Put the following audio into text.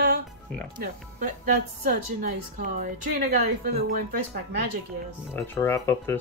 No. No, but that's such a nice card. Trainer Gallery for the win. First pack magic, yes. Let's wrap up this.